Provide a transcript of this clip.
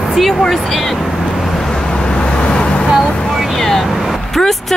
Seahorse Inn, California. Bruce.